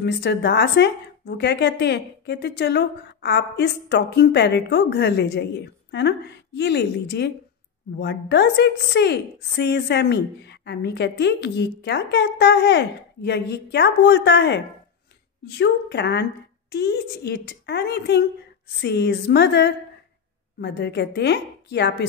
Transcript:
Mister दास हैं वो क्या कहते हैं, कहते चलो आप इस टॉकिंग पैरेट को घर ले जाइए, है ना, ये ले लीजिए। What does it say, says Amy. Amy कहती है ये क्या कहता है या ये क्या बोलता है। You can teach it anything, says mother. Mother कहते हैं कि आप